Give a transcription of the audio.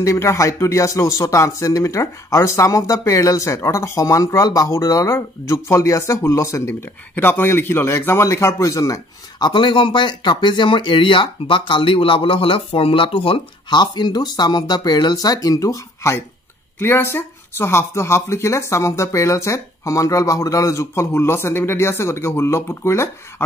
Centimetre, হাইটটো দিয়া আছিলে, উচ্চতা 8 চেণ্টিমিটাৰ আৰু sum of the parallel side, অৰ্থাৎ সমান্তৰাল বাহু দুডালৰ যোগফল দিয়া আছে 16 চেণ্টিমিটাৰ। সেইটো আপোনালোকে লিখি ল'লে, এক্সামত লিখাৰ প্ৰয়োজন নাই। আপোনালোকে গম পায়, ট্ৰাপেজিয়ামৰ এৰিয়া বা কালি ওলাবলৈ হ'লে ফৰ্মুলাটো হ'ল half into sum of the parallel side into height. Clear আছে? চ' হাফটো হাফ লিখিলে, sum of the parallel side, সমান্তৰাল বাহু দুডালৰ যোগফল 16 চেণ্টিমিটাৰ দিয়া আছে, গতিকে 16 পুট কৰিলে। আৰু।